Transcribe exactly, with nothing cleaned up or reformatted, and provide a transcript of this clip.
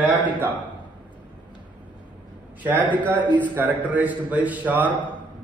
Sciatica. Sciatica is characterized by sharp